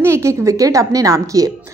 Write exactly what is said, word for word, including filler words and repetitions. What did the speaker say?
ने एक एक विकेट अपने नाम किए।